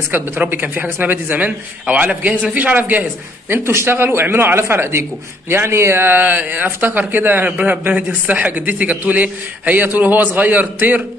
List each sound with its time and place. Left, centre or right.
0.1 s speech: right